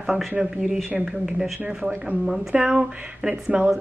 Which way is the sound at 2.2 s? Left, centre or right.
Centre.